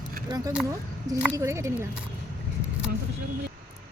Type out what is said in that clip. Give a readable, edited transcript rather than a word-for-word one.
লঙ্কাগুলো ঝিরিঝিরি করে কেটে নিলাম।